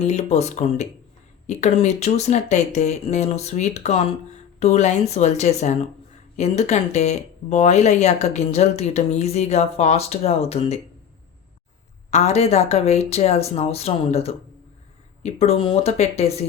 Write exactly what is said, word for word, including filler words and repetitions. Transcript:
నీళ్లు పోసుకోండి. ఇక్కడ మీరు చూసినట్టయితే నేను sweet corn two lines వలిచేశాను. ఎందుకంటే బాయిల్ అయ్యాక గింజలు తీయటం ఈజీగా, ఫాస్ట్గా అవుతుంది. ఆరేదాకా వెయిట్ చేయాల్సిన అవసరం ఉండదు. ఇప్పుడు మూత పెట్టేసి.